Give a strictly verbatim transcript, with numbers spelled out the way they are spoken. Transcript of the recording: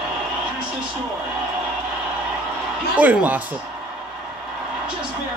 Has to score. Wih, masuk. Just barely.